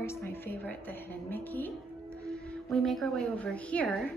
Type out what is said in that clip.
My favorite, the Hidden Mickey. We make our way over here.